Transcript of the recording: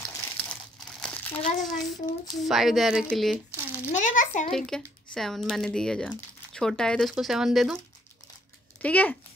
मेरे पास 1 2 3 5 धैर्य के लिए। मेरे पास 7। ठीक है, 7 मैंने दिया जा, छोटा है तो इसको 7 दे दूँ, ठीक है।